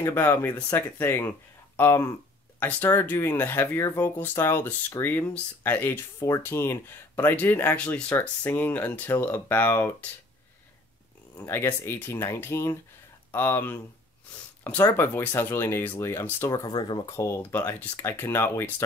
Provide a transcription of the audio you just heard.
About me, the second thing, I started doing the heavier vocal style, the screams, at age 14, but I didn't actually start singing until about, I guess, 18, 19. I'm sorry if my voice sounds really nasally. I'm still recovering from a cold, but I could not wait to start.